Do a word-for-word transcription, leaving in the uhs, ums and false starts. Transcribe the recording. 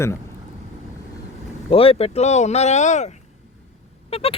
ఓయ్ పెట్టలో ఉన్నారా?